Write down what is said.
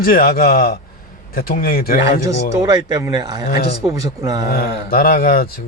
아가 대통령이 돼가지고 안철수 또라이 때문에 안철수 뽑으셨구나. 네, 나라가 지금.